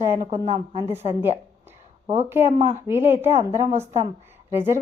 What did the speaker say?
అనుకుందాం అంది సంధ్య. ఓకే అమ్మా, వీలైతే అందరం వస్తాం.